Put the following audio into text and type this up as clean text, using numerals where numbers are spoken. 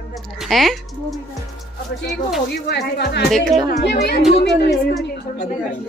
हैं? देख लो।